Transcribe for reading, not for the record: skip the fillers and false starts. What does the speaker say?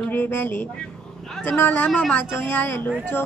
လူတွေပဲလေ။ကျွန်တော်လမ်းပေါ်မှာကြုံရတဲ့လူအချို့။